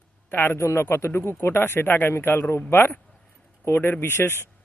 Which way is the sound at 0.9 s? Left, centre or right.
Left.